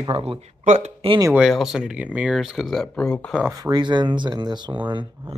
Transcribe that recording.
Probably. But anyway, I also need to get mirrors because that broke off reasons, and this one, I